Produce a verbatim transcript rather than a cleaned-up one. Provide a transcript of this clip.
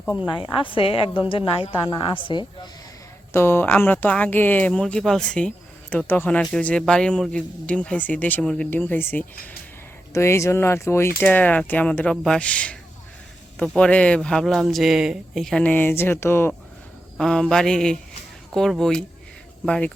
কম নাই, আছে, একদম যে নাই তা না, আছে। তো আমরা তো আগে মুরগি পালছি, তো তখন আর কি ওই যে বাড়ির মুরগির ডিম খাইছি, দেশি মুরগির ডিম খাইছি, তো এই জন্য আর কি ওইটা আর কি আমাদের অভ্যাস। তো পরে ভাবলাম যে এখানে যেহেতু বাড়ি করবই, বাড়ি।